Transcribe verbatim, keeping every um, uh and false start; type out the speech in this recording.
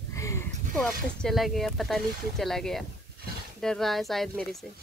वापस चला गया, पता नहीं क्यों चला गया, डर रहा है शायद मेरे से।